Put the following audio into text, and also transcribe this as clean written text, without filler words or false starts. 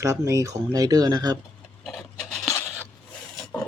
ครับในของไรเดอร์นะครับ